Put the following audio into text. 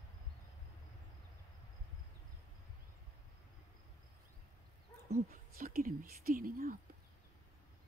Oh, look at him. He's standing up.